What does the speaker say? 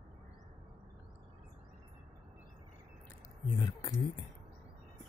இதற்கு.